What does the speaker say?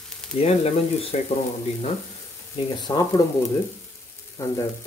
ஏன் lemon juice சேர்க்குறோம் அப்படின்னா, நீங்கள் சாப்பிடும்போது அந்த